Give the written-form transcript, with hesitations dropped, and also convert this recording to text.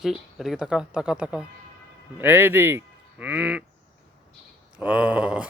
কি এদিকে তাকা তাকা তাকা, এইদিক। ও।